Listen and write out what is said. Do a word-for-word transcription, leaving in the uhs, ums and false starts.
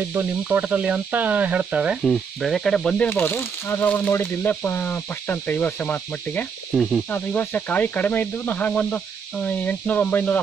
ಇದ್ದು ನಿಮ್ಮ ತೋಟದಲ್ಲಿ ಅಂತ ಹೇಳ್ತಾರೆ. ಬೇರೆ ಕಡೆ ಬಂದಿರ್ಬೋದು, ಆದ್ರೆ ಅವ್ರು ನೋಡಿದ್ದು ಇಲ್ಲೇ ಫಸ್ಟ್ ಅಂತ ಈ ವರ್ಷ ಮಾತು ಮಟ್ಟಿಗೆ. ಆದ್ರೆ ಈ ವರ್ಷ ಕಾಯಿ ಕಡಿಮೆ ಇದ್ರು ಹಾಗೊಂದು ಎಂಟುನೂರು ಒಂಬೈನೂರು.